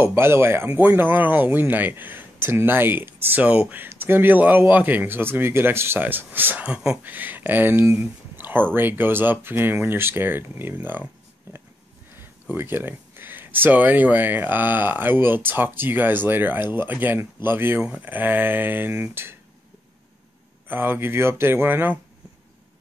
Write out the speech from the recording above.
Oh, by the way, I'm going to Halloween night tonight, so it's going to be a lot of walking, so it's going to be a good exercise. So, and heart rate goes up when you're scared, even though, yeah, who are we kidding? So anyway, I will talk to you guys later. I, again, love you, and I'll give you an update when I know.